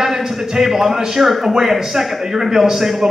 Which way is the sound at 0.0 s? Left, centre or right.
Centre.